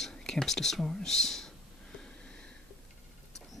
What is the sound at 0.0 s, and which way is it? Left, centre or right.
Speech, centre.